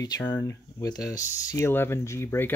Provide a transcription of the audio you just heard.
Turn with a C11G breakout.